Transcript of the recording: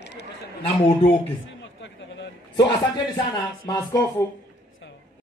Na mũndũ ũngĩ. So asanteni sana maaskofu.